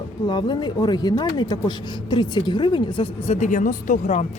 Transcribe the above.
Плавлений, оригінальний, також 30 гривень за 90 грам.